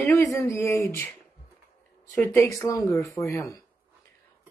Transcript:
Minou is in the age, so it takes longer for him.